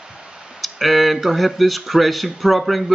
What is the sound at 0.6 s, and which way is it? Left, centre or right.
Speech, centre.